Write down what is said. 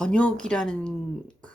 번역이라는.